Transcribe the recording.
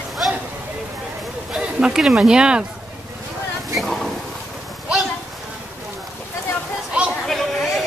No quieren bañar.